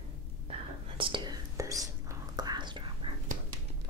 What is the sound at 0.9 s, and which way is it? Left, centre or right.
Whispering, centre.